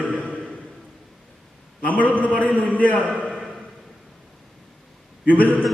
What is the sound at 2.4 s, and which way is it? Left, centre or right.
Speech, left.